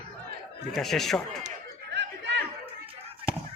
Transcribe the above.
বিকাশের শট।